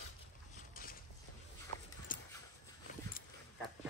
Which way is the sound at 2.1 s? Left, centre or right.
Left.